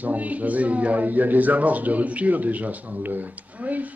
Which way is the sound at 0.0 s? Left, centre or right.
Right.